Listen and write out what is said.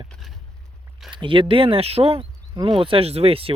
Єдине, що, ну, оце ж з висіву.